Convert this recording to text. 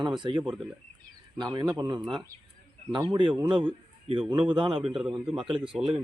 நம்ம செய்ய போகிறதில்ல. நாம் என்ன பண்ணணும்னா, நம்முடைய உணவு இது உணவு தான் அப்படின்றத வந்து மக்களுக்கு சொல்ல வேண்டிய.